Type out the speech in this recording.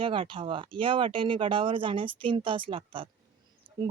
गाठावा. या वाटेने गडावर जाण्यास 3 तास लागतात.